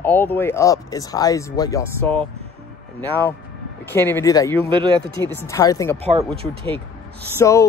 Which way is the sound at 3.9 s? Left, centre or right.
Centre.